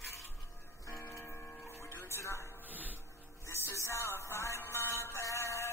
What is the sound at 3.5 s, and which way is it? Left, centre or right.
Music, left.